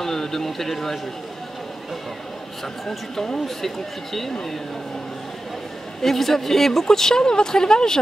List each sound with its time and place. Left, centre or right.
0.0 s a man's voice: centre
3.4 s speech: centre
6.0 s speech: centre